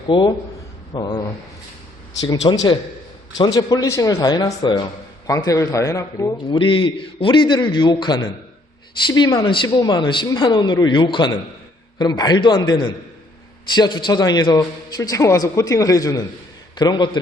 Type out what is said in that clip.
지금 전체 폴리싱을 다 해놨어요. 광택을 다 해놨고, 우리들을 유혹하는 12만원, 15만원, 10만원으로 유혹하는 그런 말도 안 되는 지하 주차장에서 출장 와서 코팅을 해주는 그런 것들.